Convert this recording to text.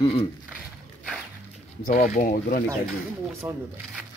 Musaba bɔn, o dɔrɔn de ka di. Ne mago bɛ sanu de la.